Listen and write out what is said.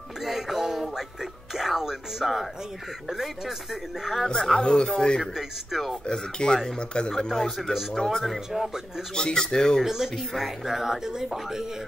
Big old, like the gallon size. Onion pickles. And they just didn't have it. I don't know if they still, as a kid, me and my cousin Demai used to get them all the time. Anymore, but this She still the Liberty Rack. That I the Liberty, they had.